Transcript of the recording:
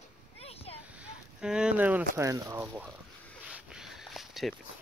And they want to play in the old water. Typical.